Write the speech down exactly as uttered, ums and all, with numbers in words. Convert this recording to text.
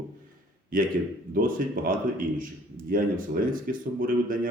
Як і досить багато інших. Діяння Вселенських соборів, видання.